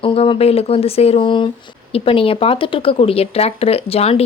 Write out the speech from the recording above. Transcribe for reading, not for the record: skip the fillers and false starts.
உங்கள் மொபைலுக்கு வந்து சேரும். இப்போ நீங்கள் பார்த்துட்டு இருக்கக்கூடிய டிராக்டர் ஜாண்டி.